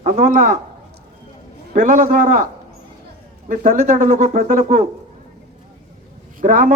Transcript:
అందువల్ల పిల్లల ద్వారా మీ తల్లిదండ్రులకు, పెద్దలకు, గ్రామ.